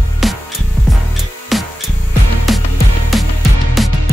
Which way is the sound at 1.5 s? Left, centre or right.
Centre.